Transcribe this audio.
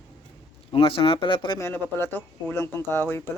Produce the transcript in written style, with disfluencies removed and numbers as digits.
O nga, sa nga pala pre, may ano pa pala to? Kulang pang kahoy pala.